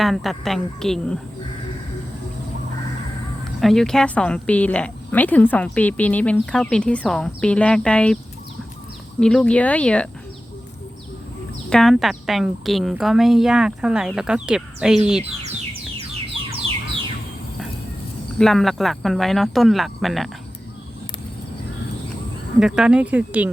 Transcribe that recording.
การตัดแต่งกิ่ง อายุแค่2 ปีแหละ ไม่ถึง2 ปี ปีนี้เป็นเข้าปีที่2ปีแรกได้ มีลูกเยอะๆ การตัดแต่งกิ่งก็ไม่ยากเท่าไหร่ แล้วก็เก็บไอ้ ลำหลักๆมันไว้เนาะต้นหลักมันอะ แล้วก็นี่คือกิ่ง